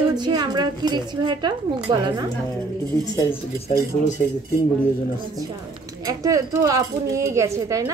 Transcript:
হচ্ছে আমরা কি দেখছি ভাই, এটা মুখ বলা না? হ্যাঁ, একটু big size, size বড় সাইজের 3 ভরি ওজন আছে। আচ্ছা, একটা তো আপু নিয়েই গেছে তাই না?